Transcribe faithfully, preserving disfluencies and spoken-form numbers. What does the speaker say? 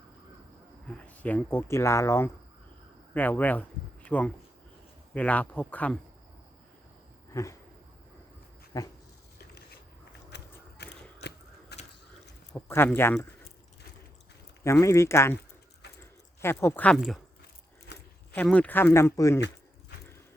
เสียงโกกีลาร้อง แว่วแววช่วง เวลาพบค่ำ ไป พบค่ำยาม ยังไม่วิการ แค่พบค่ำอยู่ แค่มืดค่ำดำปืนอยู่